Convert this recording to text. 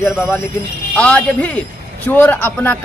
बाबा, लेकिन आज भी चोर अपना।